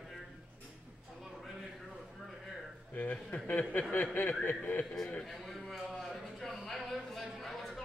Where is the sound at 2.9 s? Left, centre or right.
Left.